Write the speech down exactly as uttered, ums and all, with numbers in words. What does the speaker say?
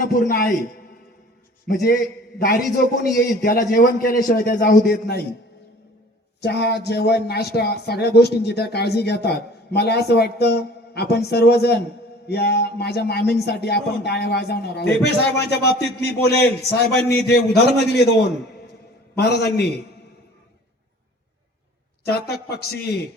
पूर्ण आहे. म्हणजे दारी जो कोणी येईल त्याला जेवण केल्याशिवाय त्या जाऊ देत नाही. चहा, जेवण, नाश्ता सगळ्या गोष्टींची त्या काळजी घेतात. मला असं वाटतं आपण सर्वजण या माझ्या मामींसाठी आपण टाळ्या वाजवणार आहोत. ढेपे साहेबांच्या बाबतीत मी बोलेल. साहेबांनी जे उदाहरणं दिली दोन महाराजांनी, चातक पक्षी.